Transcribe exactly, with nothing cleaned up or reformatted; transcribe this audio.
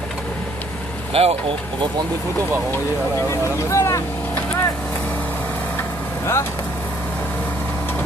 Là, on, on va prendre des photos, on va renvoyer à la, à la meuf. Hein?